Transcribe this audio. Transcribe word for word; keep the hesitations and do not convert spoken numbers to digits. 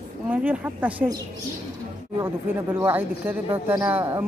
ومن غير حتى شيء. يقعدوا فينا بالوعيد الكذب. أنا.